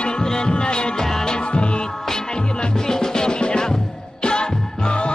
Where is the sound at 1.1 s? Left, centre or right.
Centre.